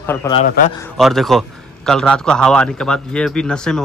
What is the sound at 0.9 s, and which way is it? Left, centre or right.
A man's voice, centre.